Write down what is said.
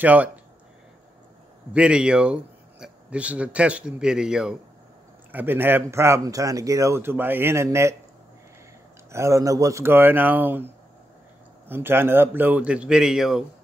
Short video. This is a testing video. I've been having problems trying to get over to my internet. I don't know what's going on. I'm trying to upload this video.